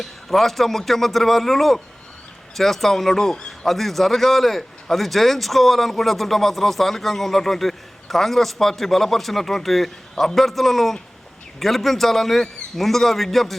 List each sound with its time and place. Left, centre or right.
0.0 s a man's voice: centre